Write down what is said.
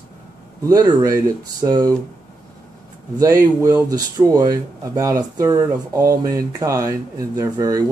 Transliterated, so they will destroy about a third of all mankind in their very